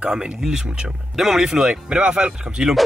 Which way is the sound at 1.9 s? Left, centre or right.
Right.